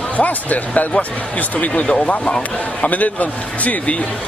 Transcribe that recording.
Faster. That was used to be with Obama. I mean, see, the